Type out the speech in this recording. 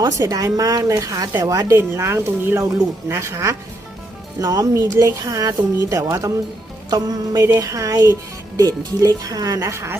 เสียดายมากนะคะ แต่ว่าเด่นล่างตรงนี้เราหลุดนะคะ เนาะมีเลข 5 ตรงนี้แต่ว่าต้องไม่ได้ให้เด่นที่เลข 5 นะคะ